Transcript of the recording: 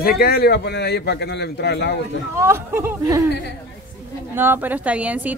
Así que le iba a poner ahí para que no le entrara el agua a usted. No, pero está bien, sí.